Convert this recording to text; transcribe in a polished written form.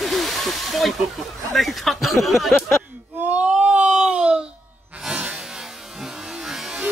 អូយដេកថត់ទៅអូ។